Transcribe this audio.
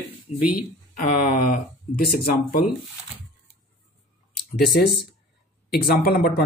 Be this example. This is example number